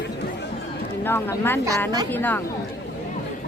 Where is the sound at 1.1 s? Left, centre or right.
Centre.